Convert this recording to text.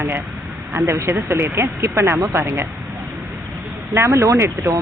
அந்த விஷயத்த சொல்லியிருக்கேன், ஸ்கிப் பண்ணாமல் பாருங்கள். நாம் லோன் எடுத்துட்டோம்.